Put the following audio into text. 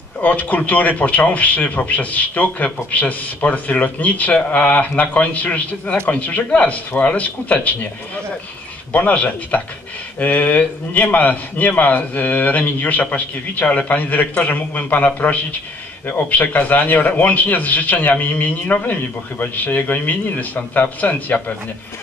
Od kultury począwszy, poprzez sztukę, poprzez sporty lotnicze, a na końcu żeglarstwo, ale skutecznie. Bo na rzecz, tak. Nie ma Remigiusza Paszkiewicza, ale panie dyrektorze, mógłbym pana prosić o przekazanie, łącznie z życzeniami imieninowymi, bo chyba dzisiaj jego imieniny, stąd ta absencja pewnie.